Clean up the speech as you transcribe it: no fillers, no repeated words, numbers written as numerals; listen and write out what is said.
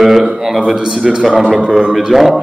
On avait décidé de faire un bloc médian.